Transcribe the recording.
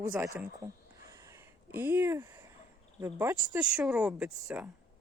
У затінку. І ви бачите, що робиться?